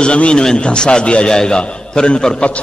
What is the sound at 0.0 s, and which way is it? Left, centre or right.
A man's voice, left.